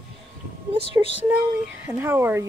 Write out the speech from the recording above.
Mr. Snowy, and how are you?